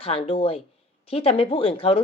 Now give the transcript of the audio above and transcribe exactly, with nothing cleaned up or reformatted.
ทางด้วย ที่ทำให้ผู้อื่นเขารู้